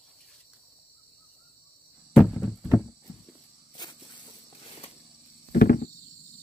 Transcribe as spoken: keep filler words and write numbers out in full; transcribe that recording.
(no speech)